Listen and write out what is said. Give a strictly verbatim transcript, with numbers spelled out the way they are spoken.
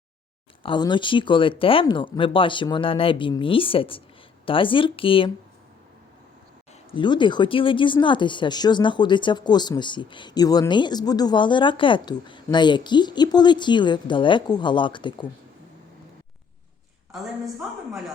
А вночі, коли темно, ми бачимо на небі місяць та зірки. Люди хотіли дізнатися, що знаходиться в космосі, і вони збудували ракету, на якій і полетіли в далеку галактику. Але ми з вами, малята,